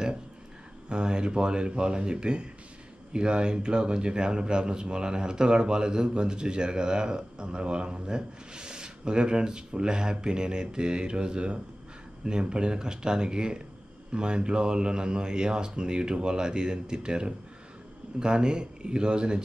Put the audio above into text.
వెళ్ళిపోవాలి వెళ్ళిపోవాలని చెప్పి. ఇక ఇంట్లో కొంచెం ఫ్యామిలీ ప్రాబ్లమ్స్ మూలాన హెల్త్ కూడా బాగాలేదు, గొంతు చూశారు కదా, అందరూ ఉంది. Okay friends, full happy నేనైతే ఈరోజు. నేను పడిన కష్టానికి మా ఇంట్లో వాళ్ళు నన్ను ఏం వస్తుంది యూట్యూబ్ వల్ల అది ఇది అని తిట్టారు. కానీ ఈరోజు నేను